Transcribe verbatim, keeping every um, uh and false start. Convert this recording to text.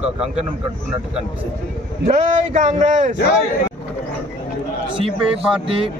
ఒక కంకణం కట్టుకున్నట్టు కనిపిస్తుంది. జై కాంగ్రెస్. CPI party.